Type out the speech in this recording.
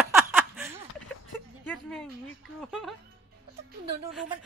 เย็ดแม่งงี้กู ดูดูดูมัน